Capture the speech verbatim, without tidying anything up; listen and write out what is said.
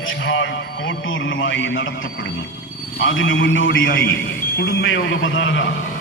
Hall കോട്ടൂരിലുമായി നടത്തപ്പെടുന്നു. അതിനു മുന്നോടിയായി കുടുംബയോഗ പതാക.